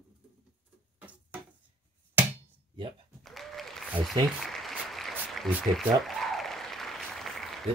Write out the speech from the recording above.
Yep. I think we picked up.